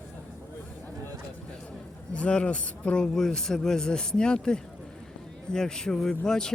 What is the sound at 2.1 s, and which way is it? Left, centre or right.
Speech, centre.